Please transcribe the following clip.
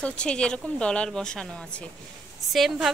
হচ্ছে যেরকম ডলার বসানো আছে সেম ভাবে।